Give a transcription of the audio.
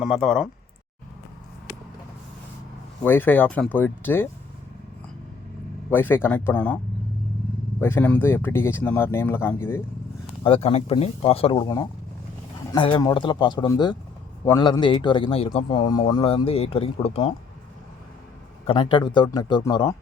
அந்த மாதிரி தான் வரும். வைஃபை ஆப்ஷன் போயிட்டு வைஃபை கனெக்ட் பண்ணணும். வைஃபை நேம் வந்து FTTH இந்த மாதிரி நேமில் காமிக்குது. அதை கனெக்ட் பண்ணி பாஸ்வேர்டு கொடுக்கணும். நிறைய மோடத்தில் பாஸ்வேர்டு வந்து 1லேருந்து 8 வரைக்கும் தான் இருக்கும். இப்போ நம்ம 1லேருந்து 8 வரைக்கும் கொடுப்போம். கனெக்டட் வித்தவுட் நெட்ஒர்க்னு வரும்.